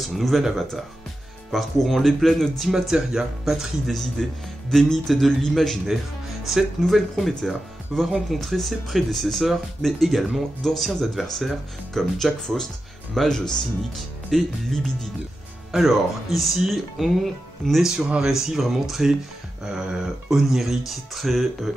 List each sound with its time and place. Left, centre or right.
0.1 s speech: centre
2.7 s speech: centre
4.2 s a man's voice: centre
17.9 s speech: centre
18.6 s speech: centre
19.6 s speech: centre